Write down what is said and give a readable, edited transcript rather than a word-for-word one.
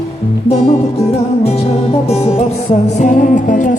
너무 부끄러워 쳐다볼 수 없어. 사랑에 빠져.